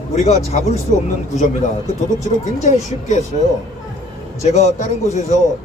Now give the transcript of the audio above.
우리가 잡을 수 없는 구조입니다. 그 도둑질은 굉장히 쉽게 했어요. 제가 다른 곳에서.